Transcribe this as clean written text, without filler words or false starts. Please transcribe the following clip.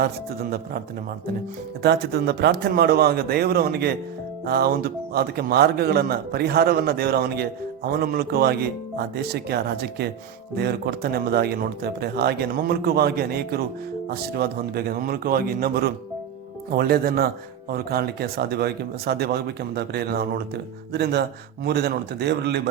ಯಥಾಚಿತ್ತದಿಂದ ಪ್ರಾರ್ಥನೆ ಮಾಡ್ತಾನೆ. ಯಥಾಚಿತ್ತದಿಂದ ಪ್ರಾರ್ಥನೆ ಮಾಡುವಾಗ ದೇವರು ಅವನಿಗೆ ಆ ಒಂದು ಅದಕ್ಕೆ ಮಾರ್ಗಗಳನ್ನು, ಪರಿಹಾರವನ್ನು ದೇವರು ಅವನಿಗೆ ಅವನ ಮೂಲಕವಾಗಿ ಆ ದೇಶಕ್ಕೆ, ಆ ರಾಜ್ಯಕ್ಕೆ ದೇವರು ಕೊಡ್ತಾನೆ ಎಂಬುದಾಗಿ ನೋಡ್ತೇವೆ ಪ್ರಿಯ. ಹಾಗೆ ನಮ್ಮ ಮೂಲಕವಾಗಿ ಅನೇಕರು ಆಶೀರ್ವಾದ ಹೊಂದಬೇಕು. ನಮ್ಮ ಮೂಲಕವಾಗಿ ಇನ್ನೊಬ್ಬರು ಒಳ್ಳೆಯದನ್ನು ಅವರು ಕಾಣಲಿಕ್ಕೆ ಸಾಧ್ಯವಾಗಬೇಕೆಂಬ ಪ್ರೇರಣೆ ನಾವು ನೋಡುತ್ತೇವೆ. ಅದರಿಂದ ಮೂರನೇ ನೋಡುತ್ತೇವೆ, ದೇವರಲ್ಲಿ.